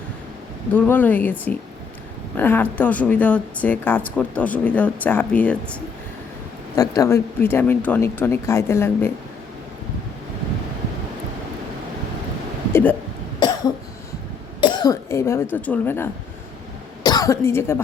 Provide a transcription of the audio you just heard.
দুর্বল হয়ে গেছি, মানে হাঁটতে অসুবিধা হচ্ছে, কাজ করতে অসুবিধা হচ্ছে, হাঁপিয়ে যাচ্ছি। তো একটা ওই vitamin tonic tonic খাইতে লাগবে। এবার এইভাবে তো চলবে না, নিজেকে।